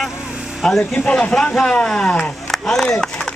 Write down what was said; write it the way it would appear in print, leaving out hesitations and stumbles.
Al equipo La Franja, Alex.